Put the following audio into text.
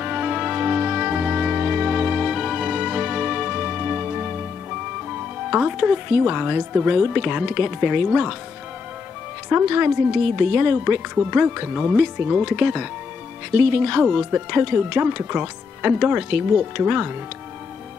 After a few hours, the road began to get very rough. Sometimes, indeed, the yellow bricks were broken or missing altogether, leaving holes that Toto jumped across and Dorothy walked around.